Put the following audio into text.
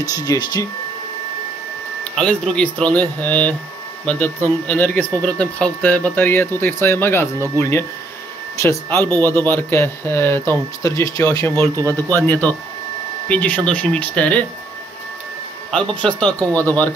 30. Ale z drugiej strony będę tą energię z powrotem pchał w te baterie tutaj w cały magazyn ogólnie. Przez albo ładowarkę tą 48 V, a dokładnie to 58,4, albo przez taką ładowarkę.